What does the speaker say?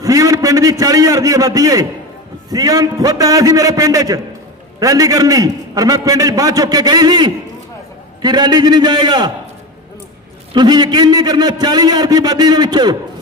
सीवन पिंड की 40,000 की आबादी है। सीएम खुद आया सी मेरे पिंड च रैली करनी और मैं पिंड च बांह चुक के गई सी कि रैली च नहीं जाएगा। तुम यकीन नहीं करना, 40,000 की आबादी के विचों।